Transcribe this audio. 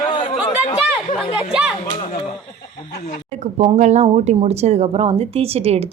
பொங்கல்லாம் ஊட்டி முடிச்சதுக்கப்புறம் வந்து தீச்சட்டி எடுத்து.